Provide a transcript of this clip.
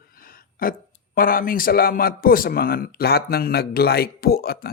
At maraming salamat po sa mga lahat ng nag-like po at